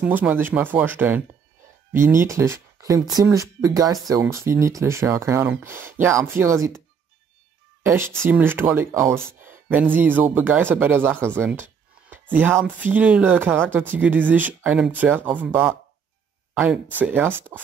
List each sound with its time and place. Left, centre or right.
0.0 s speech: centre
7.8 s speech: centre
17.0 s speech: centre